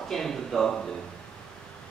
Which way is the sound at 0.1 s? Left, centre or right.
Centre.